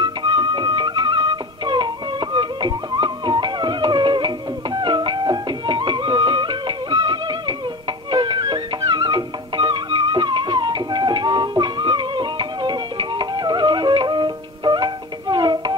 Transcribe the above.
(no speech)